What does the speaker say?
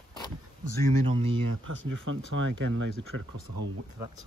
Zoom in on the passenger front tyre, again loads of tread across the whole width of that